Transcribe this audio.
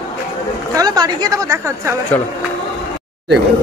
চলো বাড়ি গিয়ে তারপর দেখা হচ্ছে আবার। চলো।